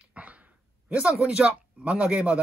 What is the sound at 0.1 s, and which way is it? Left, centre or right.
Dog, right.